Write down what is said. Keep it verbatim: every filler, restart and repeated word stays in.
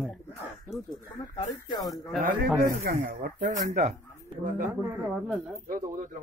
நிறைய பேர் இருக்காங்க, ஒருத்தர் ரெண்டா.